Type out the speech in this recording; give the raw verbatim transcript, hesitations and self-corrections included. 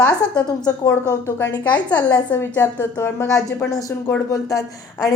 बास आता तुमचं कोड कौतुक आणि काय चाललंय असं विचारतो तो. मग आजी पण हसून गोड बोलतात आणि.